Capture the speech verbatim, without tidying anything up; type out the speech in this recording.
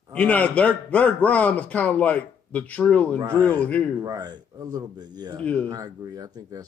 You know, their their grime is kind of like the trill and right, drill here. Right, a little bit, yeah. Yeah. I agree. I think that's.